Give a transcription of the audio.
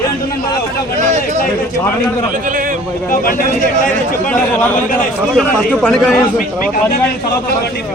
First పని కానీ.